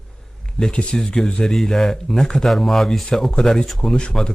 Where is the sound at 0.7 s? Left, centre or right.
Left.